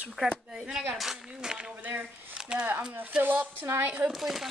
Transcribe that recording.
Some crappie bait. Then I got a brand new one over there that I'm gonna fill up tonight. Hopefully if I